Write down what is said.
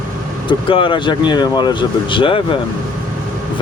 To karać jak nie wiem, ale żeby drzewem.